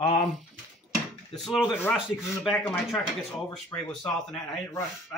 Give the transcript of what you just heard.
It's a little bit rusty because in the back of my truck it gets oversprayed with salt and that. And I